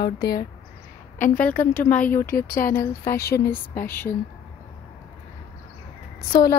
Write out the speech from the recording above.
Out there, and welcome to my YouTube channel Fashion is Passion. So